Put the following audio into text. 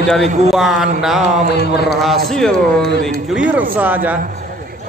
Dari Guan, namun berhasil di clear saja.